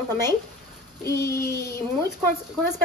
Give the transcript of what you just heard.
Também. E muito quando as